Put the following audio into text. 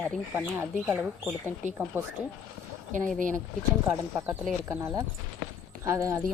Layering பண்ணி அதிக அளவுக்கு கொடுத்தேன் டீ கம்போஸ்ட்டு. ஏன்னா இது எனக்கு கிச்சன் கார்டன் பக்கத்துலேயே இருக்கனால அதை அதிகம்.